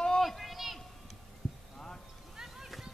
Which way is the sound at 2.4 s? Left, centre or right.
Centre.